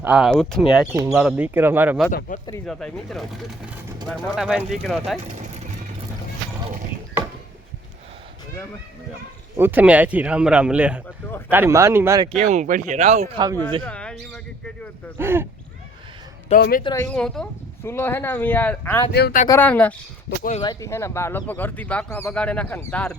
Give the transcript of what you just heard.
આ ઉથમી હાથી મારો દીકરો, મારો મારો ભત્રીજો થાય મિત્રો, મારા મોટા ભાઈ દીકરો થાય. ઉથમી હાથી રામ રામ લે. તારી માની મારે કેવું પડીએ, રાવ ખાવ્યું છે. તો મિત્રો, એવું હતું, સુલો હે ને, અમે આ દેવતા કરા ને તો કોઈ વાતી હે ને બા લગભગ અડધી બાકા બગાડે નાખે ને તાર.